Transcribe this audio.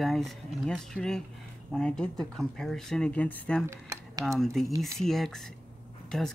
Guys, and yesterday when I did the comparison against them, the ECX does